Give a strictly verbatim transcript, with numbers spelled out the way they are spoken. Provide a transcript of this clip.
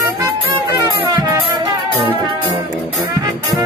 (no speech)